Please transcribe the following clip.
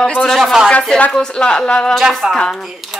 Ho paura ci mancasse la Già Toscana. Fatti, già.